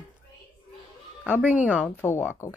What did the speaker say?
I'll bring you out for a walk, okay?